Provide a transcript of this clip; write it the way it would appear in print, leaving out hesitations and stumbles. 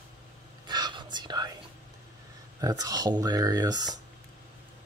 Goblins Unite. That's hilarious.